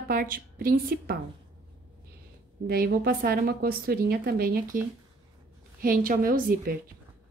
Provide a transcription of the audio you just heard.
Parte principal. Daí, vou passar uma costurinha também aqui, rente ao meu zíper.